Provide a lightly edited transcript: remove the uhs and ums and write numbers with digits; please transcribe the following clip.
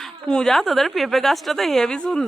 পূজা, তোদের পেঁপে গাছটা তো হেভি সুন্দর।